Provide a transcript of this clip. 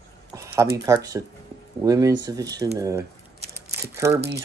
Hobby Parks Women's Division, Kirby's.